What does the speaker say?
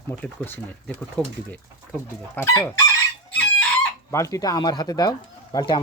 মটলেট কোশ্চিনের দেখো, ঠোক দিবে, ঠোক দিবে, পারছো? বালতিটা আমার হাতে দাও, বালতি।